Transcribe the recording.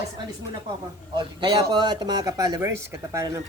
Alis muna po ako. Oh, sige po. Kaya po at mga ka-followers, katapalan ng